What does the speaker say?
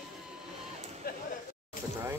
Czekaj.